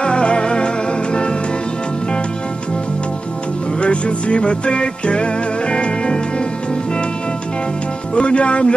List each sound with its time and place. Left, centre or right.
0.0 s music: left
3.8 s music: left
8.1 s speech: left